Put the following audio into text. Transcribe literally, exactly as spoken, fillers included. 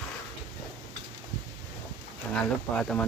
Jangan lupa teman.